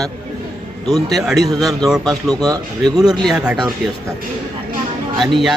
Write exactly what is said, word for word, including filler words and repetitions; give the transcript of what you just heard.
दोन ते अडीच हजार जवळपास लोक रेग्युलरली ह्या घाटावरती असतात आणि या.